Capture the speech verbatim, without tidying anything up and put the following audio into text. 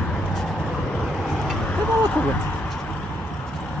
Chyba mało.